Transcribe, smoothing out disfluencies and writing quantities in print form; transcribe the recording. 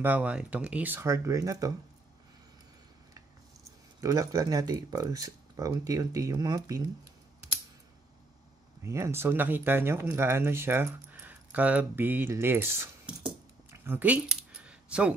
Halimbawa, itong Ace Hardware na to. Tulak lang natin paunti-unti yung mga pin. Ayan. So, nakita nyo kung gaano siya kabilis. Okay? So,